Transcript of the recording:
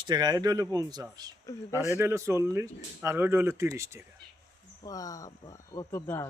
টাকা, এটা হলো 50, আর এটা হলো 40, আর ওইটা হলো 30 টাকা। বাবা, কত দাম!